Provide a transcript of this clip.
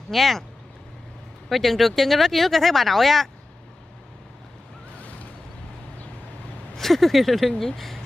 Ngang. Coi chừng trượt chân cái rớt dưới cái thấy bà nội á. Gì?